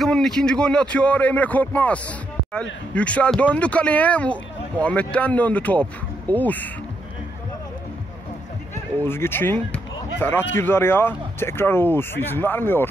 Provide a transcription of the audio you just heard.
Takımın ikinci golünü atıyor Emre Korkmaz. Yüksel döndü kaleye. Muhammed'den döndü top. Oğuz. Oğuz Güç'ün. Ferhat girdi araya. Tekrar Oğuz izin vermiyor.